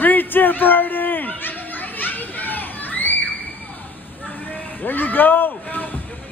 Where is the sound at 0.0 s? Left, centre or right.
Left.